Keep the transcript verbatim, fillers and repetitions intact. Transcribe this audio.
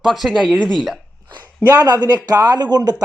പക്ഷെ ഞാൻ എഴുതിയില്ല. ഞാൻ അതിനെ കാലുകൊണ്ട്.